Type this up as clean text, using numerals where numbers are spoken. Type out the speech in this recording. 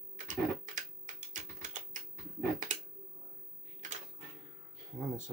Hang on, there's